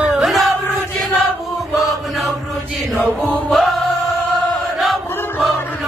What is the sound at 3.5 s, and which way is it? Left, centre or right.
Music, centre.